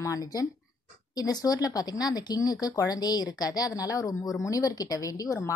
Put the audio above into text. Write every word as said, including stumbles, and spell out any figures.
ராமானுஜன். இந்த ஸ்டோரியில் பார்த்தீங்கன்னா அந்த கிங்குக்கு குழந்தையே இருக்காது. அதனால அவர் ஒரு முனிவர்கிட்ட வேண்டி ஒரு.